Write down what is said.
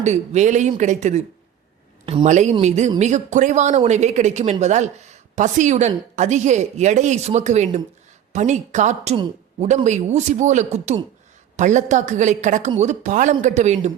வேலையும் கிடைத்தது. மலையின் மீது மிக குறைவான உணவே கிடைக்கும் என்பதால் பசியுடன் அதிக எடையை சுமக்க வேண்டும். பனி காற்றும் உடம்பை ஊசி போல குத்தும். பள்ளத்தாக்குகளை கடக்கும்போது பாலம் கட்ட வேண்டும்.